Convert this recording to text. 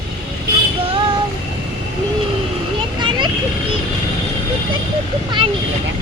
अगं, मी हे करत होती, तुटत होती पाणी.